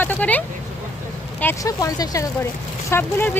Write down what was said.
কত করে? 150 টাকা করে। সবগুলোর।